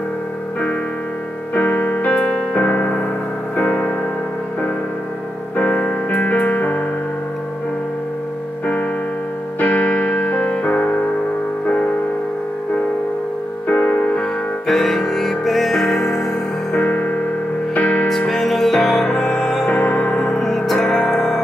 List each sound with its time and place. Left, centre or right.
1.5 s music: left
2.5 s piano: left
3.5 s music: left
5.6 s music: left
9.6 s music: left
13.7 s music: left
14.7 s music: centre
16.7 s music: left
18.0 s music: centre
19.7 s music: left; by 21.4 s centre